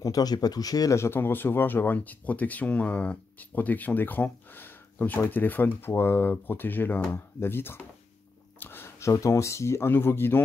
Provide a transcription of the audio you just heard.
Compteur, j'ai pas touché. Là, j'attends de recevoir. Je vais avoir une petite protection d'écran, comme sur les téléphones, pour protéger la vitre. J'attends aussi un nouveau guidon.